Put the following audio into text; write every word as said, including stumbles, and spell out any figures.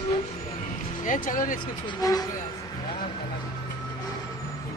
ये चलो रे, इसको छोड़ के निकलो यहाँ से।